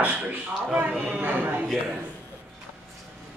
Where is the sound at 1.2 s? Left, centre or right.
Right.